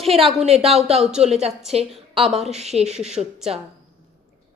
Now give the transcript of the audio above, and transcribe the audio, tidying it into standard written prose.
আগুনে দাউ দাউ জ্বলে যাচ্ছে আমার শেষ শয্যা।